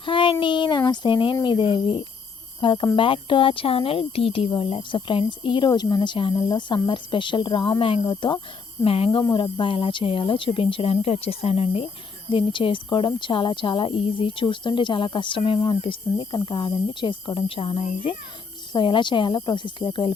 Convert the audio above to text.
Hi అండి, నమస్తే. నేను మీ Devi. Welcome back to our channel DT world life. So friends, ఈరోజు మన ఛానల్లో సమ్మర్ స్పెషల్ రా మ్యాంగోతో మ్యాంగో మురబ్బా ఎలా చేయాలో చూపించడానికి వచ్చేసానండి. దీన్ని చేసుకోవడం చాలా చాలా ఈజీ. చూస్తుంటే చాలా కష్టమేమో అనిపిస్తుంది, కానీ కాదండి, చేసుకోవడం చాలా ఈజీ. సో ఎలా చేయాలో ప్రాసెస్లోకి.